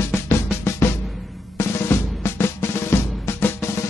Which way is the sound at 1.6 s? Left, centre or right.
Left.